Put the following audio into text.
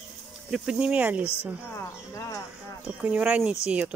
Приподними Алису. Да. Только не уроните ее тут.